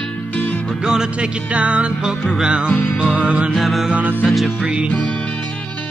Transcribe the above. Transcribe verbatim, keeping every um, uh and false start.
We're gonna take you down and poke around, boy, we're never gonna set you free.